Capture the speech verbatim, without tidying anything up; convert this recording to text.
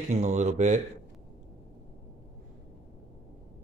A little bit.